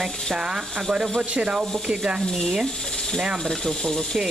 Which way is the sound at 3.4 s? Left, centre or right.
Centre.